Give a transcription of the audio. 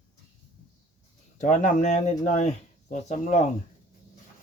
จอน้ำแน่นิดหน่อยตัวสำรอง